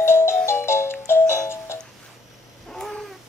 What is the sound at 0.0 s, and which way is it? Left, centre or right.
Music, left.